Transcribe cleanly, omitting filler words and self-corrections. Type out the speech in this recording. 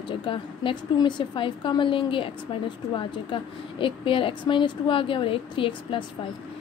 जाएगा। नेक्स्ट 2 में से 5 कॉमन लेंगे, x minus 2 आ जाएगा। एक pair x minus 2 आ गया और एक 3x plus 5।